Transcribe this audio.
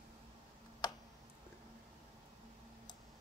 (no speech)